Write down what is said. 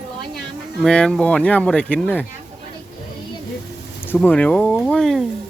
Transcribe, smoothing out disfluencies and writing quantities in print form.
แม่นบ่ฮอดยามบ่ได้กินเด้ ซุมื้อนี่โอ้ย